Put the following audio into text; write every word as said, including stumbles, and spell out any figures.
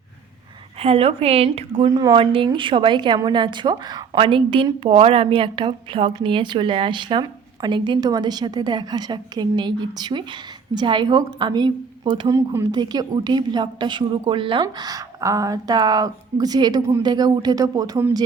Hello friend, good morning, সবাই কেমন আছো? অনেক দিন পর আমি একটা ভ্লগ নিয়ে চলে আসলাম। অনেক দিন তোমাদের সাথে দেখা সাক্ষাৎ নেই কিচ্ছুই। যাই হোক, আমি প্রথম ঘুম থেকে উঠেই ভ্লগটা শুরু করলাম। আর তা যেহেতু ঘুম থেকে উঠে তো প্রথম যে।